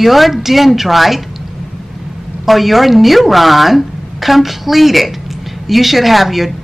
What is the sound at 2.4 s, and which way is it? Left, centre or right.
Speech, centre.